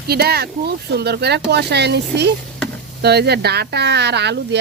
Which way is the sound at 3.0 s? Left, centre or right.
Right.